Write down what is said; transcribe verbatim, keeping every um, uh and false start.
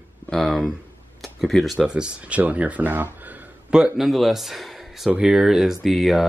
Um, computer stuff is chilling here for now. But nonetheless, so here is the uh,